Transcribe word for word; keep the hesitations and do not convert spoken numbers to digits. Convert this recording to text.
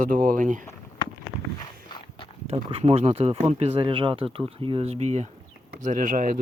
Задоволені. Також можна телефон підзаряджати, тут U S B є, заряджає.